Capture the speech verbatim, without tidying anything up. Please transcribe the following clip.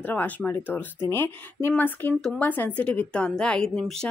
Wash ಮಾಡಿ ತೋರಿಸ್ತೀನಿ. ನಿಮ್ಮ ಸ್ಕಿನ್ ತುಂಬ ಸೆನ್ಸಿಟಿವ್ ಇತ್ತು ಅಂದರೆ ಐದು ನಿಮಿಷ.